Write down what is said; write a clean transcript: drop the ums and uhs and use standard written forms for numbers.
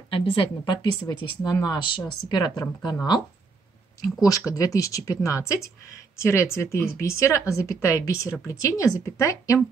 Обязательно подписывайтесь на наш с оператором канал Кошка 2015 тире цветы из бисера, запятая бисероплетение, запятая МП.